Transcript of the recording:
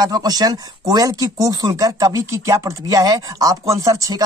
सातवां क्वेश्चन, कोयल की कूक सुनकर कवि की क्या प्रतिक्रिया है? आपको आंसर 6 का।